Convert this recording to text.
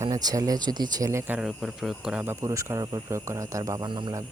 এখানে ছেলে যদি ছেলে কারোর উপর প্রয়োগ করা বা পুরুষ কারোর উপর প্রয়োগ করা হয়, তার বাবার নাম লাগবে।